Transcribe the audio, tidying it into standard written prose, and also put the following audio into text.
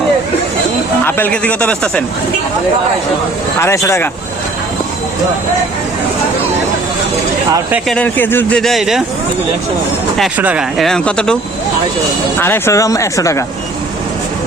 Apple KG কত বেচতেছেন? 250 টাকা। আর প্যাকেটের কেজি যেটা, এটা 100 টাকা। এটা কতটুকু? 250 গ্রাম, 100 টাকা।